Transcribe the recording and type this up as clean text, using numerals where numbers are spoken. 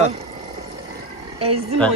Ezdim.